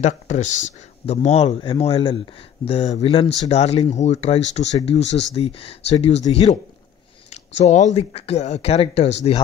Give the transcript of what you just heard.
Seductress, the moll, Moll, the villain's darling who tries to seduce the hero. So all the characters, the